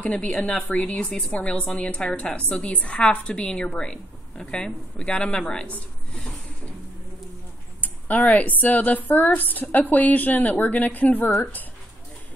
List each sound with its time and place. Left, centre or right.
0.0 s a woman's voice: centre
7.8 s a woman's voice: left